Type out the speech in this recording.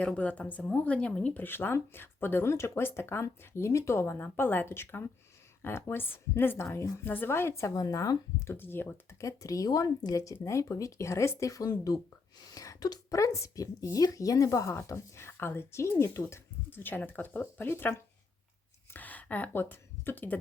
Я робила там замовлення, мені прийшла в подаруночок ось така лімітована палеточка. Ось, не знаю, називається вона, тут є от таке тріо для тіней повік "Ігристий фундук". Тут, в принципі, їх є небагато, але тіні тут, звичайно, така от палітра. От, тут іде.